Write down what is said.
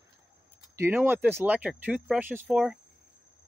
Do you know what this electric toothbrush is for?